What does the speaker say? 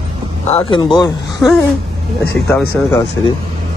Ah, aqui no bom. Achei que tava em cima da carroceria.